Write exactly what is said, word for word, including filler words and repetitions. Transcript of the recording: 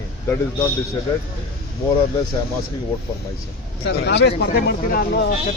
That is not decided. More or less, I am asking vote for myself. ನಾವೇ ಸ್ಪರ್ಧೆ ಮಾಡ್ತೀರಾ ಅನ್ನೋ.